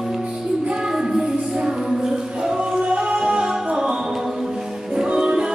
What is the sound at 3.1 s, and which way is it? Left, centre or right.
Music, right.